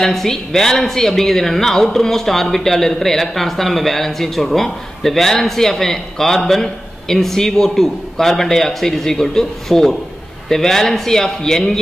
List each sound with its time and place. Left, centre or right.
0.0 s speech: centre